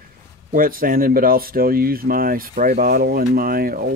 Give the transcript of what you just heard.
Wet sanding, but I'll still use my spray bottle and my old